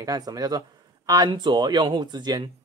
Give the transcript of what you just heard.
你看什么叫做安卓用户之间。